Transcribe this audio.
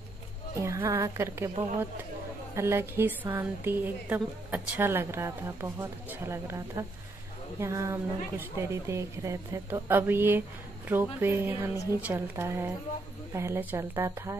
यहाँ आकर के बहुत अलग ही शांति, एकदम अच्छा लग रहा था, बहुत अच्छा लग रहा था। यहाँ हम लोग कुछ देरी देख रहे थे। तो अब ये रोपवे यहाँ नहीं चलता है, पहले चलता था।